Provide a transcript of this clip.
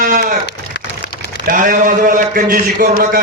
टाळ्या वाजवायला कंजूशी करू नका.